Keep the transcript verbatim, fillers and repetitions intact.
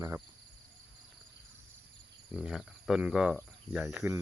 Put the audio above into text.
นะครับ นี่ฮะต้นก็ใหญ่ขึ้น